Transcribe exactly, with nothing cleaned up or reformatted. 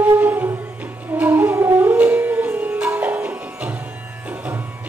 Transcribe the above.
(no speech)